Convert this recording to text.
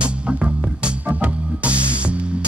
(no speech)